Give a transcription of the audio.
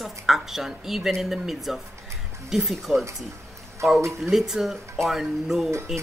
Of action even in the midst of difficulty or with little or no.